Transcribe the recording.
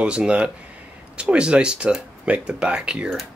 And that. It's always nice to make the back of your